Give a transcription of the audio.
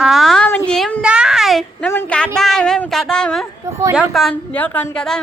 อ๋อ มันยิ้มได้ แล้วมันกัดได้ไหม มันกัดได้ไหม ทุกคน เดี๋ยวก่อน เดี๋ยวก่อน กัดได้